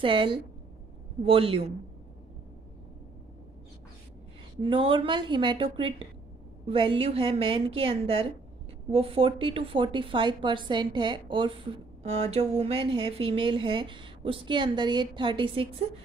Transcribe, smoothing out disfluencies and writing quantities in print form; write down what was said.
Cell volume. Normal haematocrit value है man के अंदर वो 40 to 45% है और जो वुमेन है, फीमेल है, उसके अंदर ये 36।